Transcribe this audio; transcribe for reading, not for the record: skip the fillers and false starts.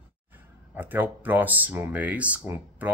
Até o próximo mês, com o